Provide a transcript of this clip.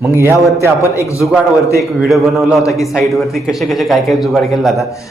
मग यावरती आपण एक जुगाडवरती एक व्हिडिओ बनवला होता की साईडवरती कसे कसे काय काय जुगाड केला जातात.